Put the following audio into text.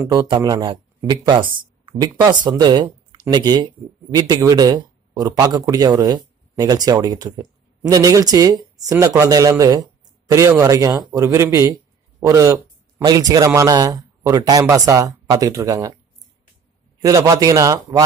To Tamizhan Bigg Boss. Bigg Boss வந்து இன்னைக்கு வீட்டுக்கு வீடு ஒரு பார்க்கக்கூடிய ஒரு நிகழ்ச்சியாக ஓடிக்கிட்டு இருக்கு. இந்த நிகழ்ச்சி சின்ன குழந்தையிலேருந்து பெரியவங்க வரைக்கும் ஒரு விரும்பி ஒரு மகிழ்ச்சிகரமான ஒரு டைம் பாஸாக பார்த்துக்கிட்டு இருக்காங்க. இதில் பார்த்தீங்கன்னா.